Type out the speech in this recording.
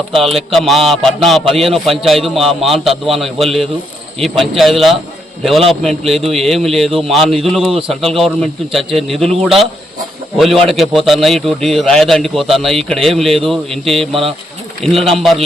లెక్క మా 15 పంచాయతీ మా అంత అధ్వానం ఇవ్వలేదు. ఈ పంచాయతీల డెవలప్మెంట్ లేదు, ఏమి లేదు. మా నిధులు సెంట్రల్ గవర్నమెంట్ నుంచి వచ్చే నిధులు కూడా కోలివాడకే పోతున్నాయి, ఇటు రాయదండికి పోతున్నాయి. ఇక్కడ ఏం లేదు. ఇంటి మన ఇండ్ల నంబర్.